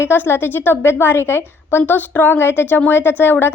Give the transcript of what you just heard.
असला, त्याची तब्येत बारीक आहे, पण तो स्ट्रॉंग आहे, त्याच्यामुळे त्याचा एवढा.